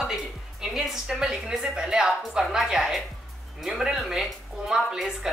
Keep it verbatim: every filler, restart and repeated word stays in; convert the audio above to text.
देखिए Indian system में लिखने से पहले आपको करना क्या है, न्यूमरल में कोमा प्लेस कर।